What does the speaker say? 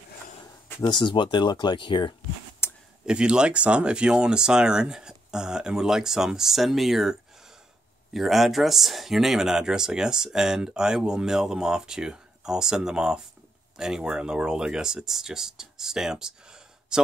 This is what they look like here. If you'd like some, if you own a Syren and would like some, send me your address, your name and address, I guess, and I will mail them off to you. I'll send them off anywhere in the world, I guess. It's just stamps.